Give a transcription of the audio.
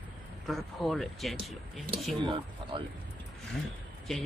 这是跑了，进去了，行吗？进。